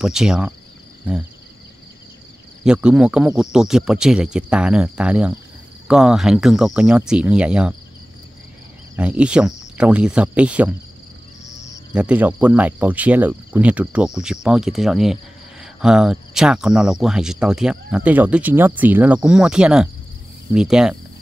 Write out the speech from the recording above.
Bỏ chơi họ giờ cứ mua có một cái tua kia bỏ chơi là chỉ ta nữa ta nữa có hành cưng có nhỏ gì nữa vậy không ít xong trong thì sao bé xong là tới rồi quân mày bao chia rồi quân hiện chuột chuột cũng chỉ bao chỉ tới rồi nè cha còn nó là cô hay chỉ tao thiếp tới rồi tôi chỉ nhớ gì là cũng mua thiệt nè vì thế.